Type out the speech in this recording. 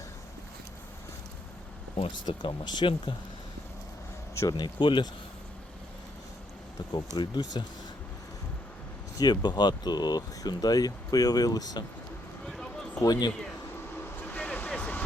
Ось така машинка. Чорний колір. Тако пройдуся. Є багато Hyundai появилося. Конів.